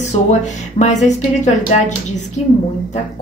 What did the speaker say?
Pessoa, mas a espiritualidade diz que muita